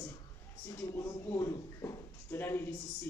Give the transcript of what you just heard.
Sithi uNkulunkulu, sicela nilisisize.